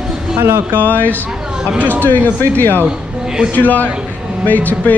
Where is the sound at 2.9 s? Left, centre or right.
Right.